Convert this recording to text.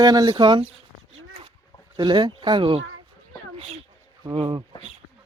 না লিখন তাহলে কাগো। ও।